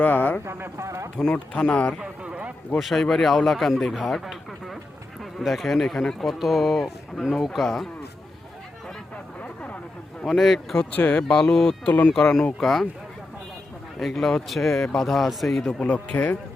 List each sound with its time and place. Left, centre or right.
0.0 s speech: left
0.4 s speech: right
1.3 s speech: centre
2.0 s a sound: centre
2.7 s speech: centre
5.8 s speech: centre
6.1 s speech: centre
9.4 s a sound: left
10.2 s speech: centre
10.9 s speech: left
11.2 s speech: centre
14.0 s speech: centre
15.8 s speech: left